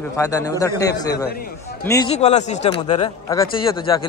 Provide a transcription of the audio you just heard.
भी फायदा नहीं, उधर टेप से है, म्यूजिक वाला सिस्टम उधर है, अगर चाहिए तो जाके।